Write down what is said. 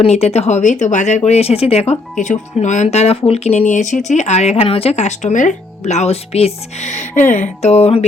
নিতে তো হবেই। তো বাজার করে এসেছি, দেখো কিছু নয়নতারা ফুল কিনে নিয়ে এসেছি। আর এখানে হচ্ছে কাস্টমের ব্লাউজ পিস। হ্যাঁ, তো।